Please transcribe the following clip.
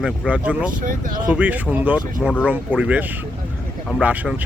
ঘোরার জন্য খুবই সুন্দর মনোরম পরিবেশ। আমরা আসেন।